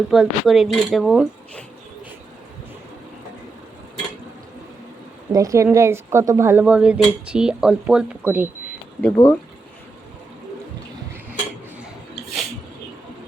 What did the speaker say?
অল্প অল্প করে দিয়ে দেব। দেখেন গাইস কত ভালোভাবে দিচ্ছি, অল্প অল্প করে দেব।